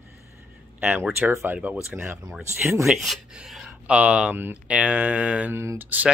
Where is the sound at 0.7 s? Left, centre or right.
Right.